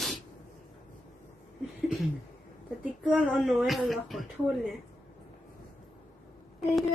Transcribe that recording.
สติกเกอร์เราน้อยอะเราขอโทษนะ